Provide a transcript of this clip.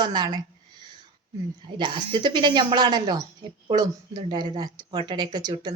ഒന്നാണ്. ലാസ്റ്റത്തെ പിന്നെ ഞമ്മളാണല്ലോ എപ്പോഴും ഇതുണ്ടായിരുന്നത്. ഓട്ടടയൊക്കെ ചുട്ട്.